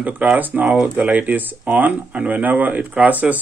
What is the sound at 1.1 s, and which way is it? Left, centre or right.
Speech, right.